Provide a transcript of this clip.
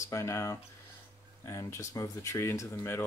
By now, and just move the tree into the middle.